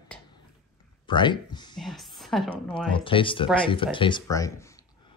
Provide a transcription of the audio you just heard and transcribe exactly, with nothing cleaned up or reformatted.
Bright? Yes, I don't know why. Well, taste it. See if it Bright, but- tastes bright.